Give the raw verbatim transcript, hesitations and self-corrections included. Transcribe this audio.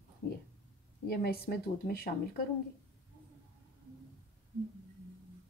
ये ये मैं इसमें दूध में शामिल करूँगी।